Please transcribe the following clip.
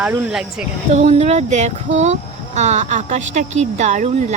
দারুণ লাগছে এখানে। তো বন্ধুরা দেখো আকাশটা কি দারুণ।